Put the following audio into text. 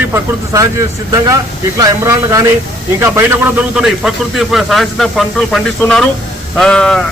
ప్రకృతి సహజ సిద్ధంగా ఇట్లా ఎమరాల్డ్ కానీ ఇంకా బయట కూడా దొరుకుతున్నాయి. ప్రకృతి సహజ సిద్ధంగా పంటలు పండిస్తున్నారు.